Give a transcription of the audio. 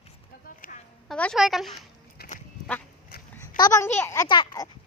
แล้วก็ช่วยกัน ไป แล้วบางทีอาจารย์